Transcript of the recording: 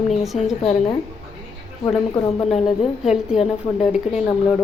நீங்கள் செஞ்சு பாருங்கள், உடம்புக்கு ரொம்ப நல்லது. ஹெல்த்தியான ஃபுட் அடிக்கடி நம்மளோட.